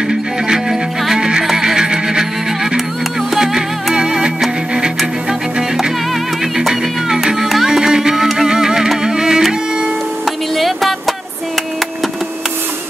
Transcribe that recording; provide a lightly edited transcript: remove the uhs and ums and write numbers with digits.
We create a different kind of buzz. Let me be your ruler. You can call me Queen Jane, baby, I'll rule, I'll rule, I'll rule. Let me live that fantasy.